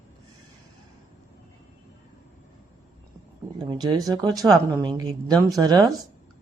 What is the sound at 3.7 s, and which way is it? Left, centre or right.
Speech, centre.